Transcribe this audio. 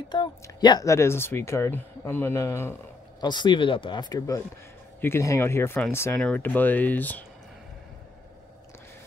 Though? Yeah, that is a sweet card. I'll sleeve it up after, but you can hang out here front and center with the boys.